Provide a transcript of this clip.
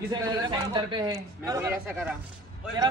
Centre पे है। मैं ऐसा करा।